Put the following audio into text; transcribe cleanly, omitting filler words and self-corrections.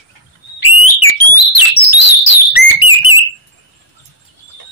(no speech)